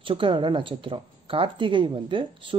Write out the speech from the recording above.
சுக்கிரனோட நட்சத்திரம். கார்த்திகை வந்து